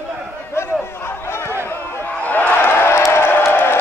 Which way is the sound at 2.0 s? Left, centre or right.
Left.